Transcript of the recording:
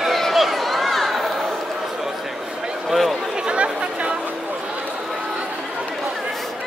おはよう。